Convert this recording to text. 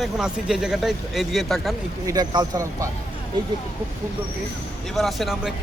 এখন আছি যে জায়গাটায়, এদিকে তাকান, এটা কালচারাল পার্ক। এই যে খুব সুন্দর প্লেস। এবার আসেন আমরা।